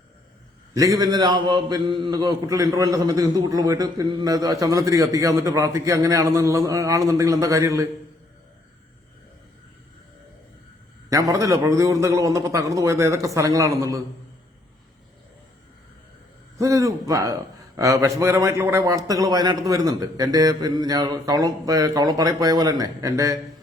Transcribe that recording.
ഇല്ലെങ്കിൽ പിന്നെ കുട്ടികൾ ഇന്റർവെല്ലിന്റെ സമയത്ത് ഹിന്ദു കുട്ടികൾ പോയിട്ട് പിന്നെ ചന്ദനത്തിരി കത്തിക്കുക, എന്നിട്ട് പ്രാർത്ഥിക്കുക, അങ്ങനെയാണെന്നുണ്ടെങ്കിൽ എന്താ കാര്യമുള്ളത്? ഞാൻ പറഞ്ഞല്ലോ, പ്രകൃതി ദുരന്തങ്ങൾ വന്നപ്പോൾ തകർന്നു പോയത് ഏതൊക്കെ സ്ഥലങ്ങളാണെന്നുള്ളത്. അതൊരു വിഷമകരമായിട്ടുള്ള കുറേ വാർത്തകൾ വയനാട്ടിൽ നിന്ന് വരുന്നുണ്ട്. എന്റെ പിന്നെ ഞാൻ കവളപ്പാറയിൽ പോയ പോലെ തന്നെ എന്റെ